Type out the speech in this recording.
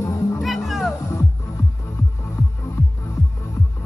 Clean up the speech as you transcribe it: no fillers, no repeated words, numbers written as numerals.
Go!